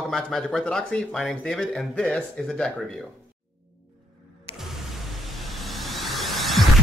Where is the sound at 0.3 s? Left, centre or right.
Centre.